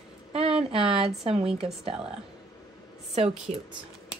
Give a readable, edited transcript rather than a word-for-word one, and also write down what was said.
And add some Wink of Stella. So cute.